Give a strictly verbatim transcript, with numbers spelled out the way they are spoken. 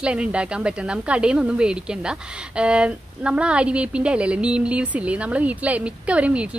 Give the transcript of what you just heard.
തന്നെ ഉണ്ടാക്കാൻ പറ്റും. നമുക്ക് കടയിൽ നിന്നൊന്നും മേടിക്കണ്ട. നമ്മൾ ആര്യവേപ്പിന്റെ ഇലയില്ലേ, നീം ലീവ്സ് ഇല്ലേ, നമ്മളെ വീട്ടിലെ മിക്കവരും വീട്ടിൽ.